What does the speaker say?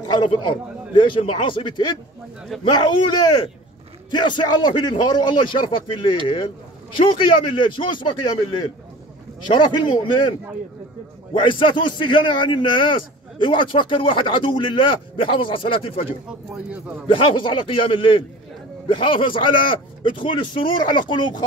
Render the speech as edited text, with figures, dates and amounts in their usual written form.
حاله في الأرض. ليش المعاصي بتهد؟ معقولة تعصي الله في النهار والله يشرفك في الليل؟ شو قيام الليل؟ شو اسمه قيام الليل؟ شرف المؤمن وعزته استغنى عن الناس. اوعى تفكر واحد عدو لله بيحافظ على صلاة الفجر، بيحافظ على قيام الليل، بيحافظ على دخول السرور على قلوب.